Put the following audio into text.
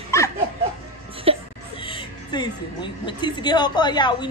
Tisa, when Tisa get her car, y'all, we